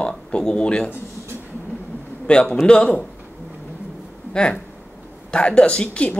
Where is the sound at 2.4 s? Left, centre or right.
Centre.